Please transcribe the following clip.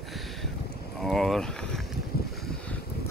और।